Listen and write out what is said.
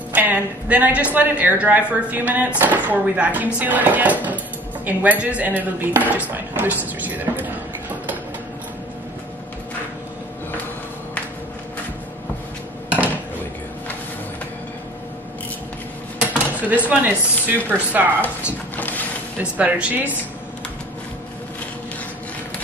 And then I just let it air dry for a few minutes before we vacuum seal it again in wedges, and it'll be just fine. There's scissors here that are good. Really good, really good. So this one is super soft, this butter cheese.